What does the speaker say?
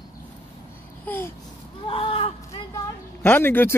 Hani götür.